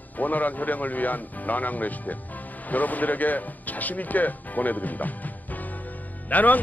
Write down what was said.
원활한 혈행을 위한 난황 레시틴, 여러분들에게 자신있게 권해드립니다. 난황.